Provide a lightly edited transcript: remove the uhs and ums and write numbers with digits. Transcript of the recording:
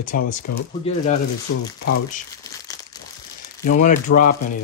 Telescope. We'll get it out of its little pouch. You don't want to drop anything.